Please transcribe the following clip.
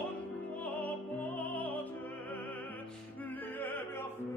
Capace lieve.